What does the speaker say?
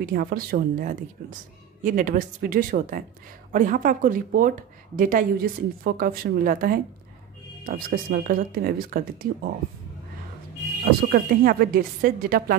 यहाँ पर शो होने लगा। देखिए फ्रेंड्स, ये नेटवर्क स्पीड जो शो होता है। और यहाँ पर आपको report data uses info का ऑप्शन मिल जाता है, तो आप इसका इस्तेमाल कर सकते हैं। मैं भी कर देती हूँ ऑफ। अब उसको करते हैं यहाँ पे डेट से डेटा प्लान।